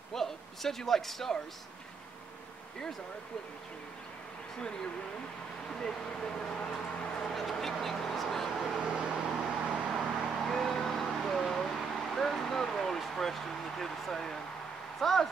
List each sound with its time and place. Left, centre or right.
0.1 s a sound: centre
5.7 s speech: centre
7.3 s vehicle: centre
8.8 s vehicle: centre
9.9 s vehicle: centre
12.1 s speech: centre